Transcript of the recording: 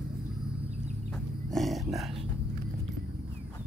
Yeah, nice.